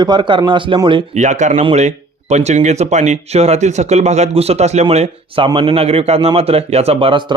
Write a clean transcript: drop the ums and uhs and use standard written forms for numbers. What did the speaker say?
फार कारणं असल्यामुळे या कारणामुळे पंचगंगेचं पाणी शहरातील सकल भागात घुसत असल्यामुळे सामान्य नागरिकांना मात्र याचा बराच त्रास.